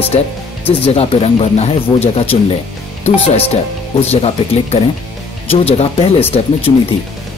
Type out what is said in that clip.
Step, जिस जगह पे रंग भरना है वो जगह चुन लें। दूसरा स्टेप, उस जगह पे क्लिक करें जो जगह पहले स्टेप में चुनी थी।